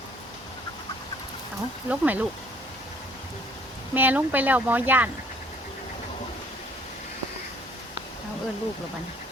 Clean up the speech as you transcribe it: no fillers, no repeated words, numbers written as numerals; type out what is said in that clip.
เอาลงไหมลูก แม่ลงไปแล้วหมอย่าน เอาเอิ้นลูกแล้วบัดนี้